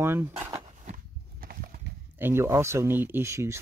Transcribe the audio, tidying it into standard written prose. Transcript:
1, and you'll also need issues.